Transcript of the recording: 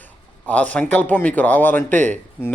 ఆ సంకల్పం మీకు రావాలంటే.